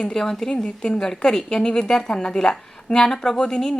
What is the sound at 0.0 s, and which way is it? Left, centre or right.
A woman's voice, centre.